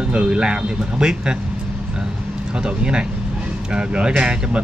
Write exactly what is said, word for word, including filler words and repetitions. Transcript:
Người làm thì mình không biết ha. À, thỏa thuận như thế này, à, gửi ra cho mình.